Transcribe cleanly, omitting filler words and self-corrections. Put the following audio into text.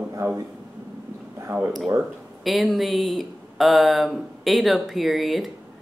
How it worked? In the Edo period,